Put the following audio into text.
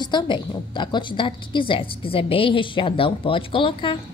Também, a quantidade que quiser. Se quiser bem recheadão, pode colocar.